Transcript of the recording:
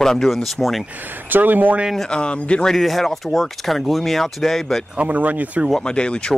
What I'm doing this morning. It's early morning, getting ready to head off to work. It's kind of gloomy out today, but I'm going to run you through what my daily chores.